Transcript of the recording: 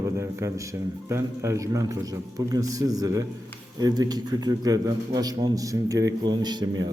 Değerli kardeşlerim, ben Ercüment Hoca. Bugün sizlere evdeki kötülüklerden ulaşmanız için gerekli olan işlemi.